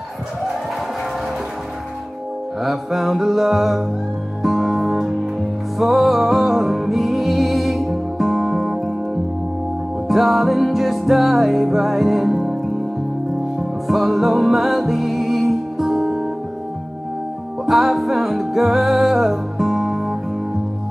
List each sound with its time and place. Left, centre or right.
2.6 s music: centre
13.6 s music: centre
17.6 s music: centre